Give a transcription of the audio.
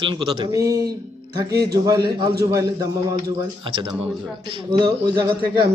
কোথা থেকে? আমি থাকি জুবাইলে, আল জুবাইলে, দাম্মাম আল জুবাইল। আচ্ছা, দাম্মাম। ওই জায়গা থেকে আমি।